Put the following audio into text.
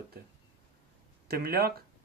Темляк.